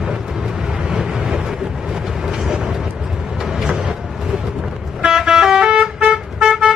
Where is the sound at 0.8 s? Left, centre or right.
Centre.